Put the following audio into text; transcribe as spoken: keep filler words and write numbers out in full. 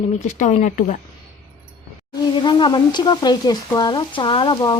మీకు ఇష్టమైనట్టుగా. ఈ విధంగా మంచిగా ఫ్రై చేసుకోవాలా, చాలా బాగుంటుంది.